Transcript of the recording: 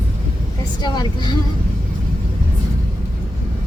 கஷ்டமா இருக்கா?